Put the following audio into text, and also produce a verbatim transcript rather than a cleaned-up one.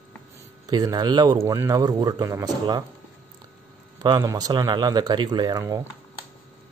இப்போ இது நல்லா ஒரு ஒன் ஹவர் ஊறட்டும் அந்த மசாலா. அப்போ அந்த மசாலா நல்லா அந்த கறிக்குள்ளே இறங்கும்.